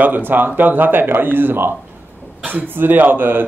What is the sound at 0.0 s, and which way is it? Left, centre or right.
Speech, right.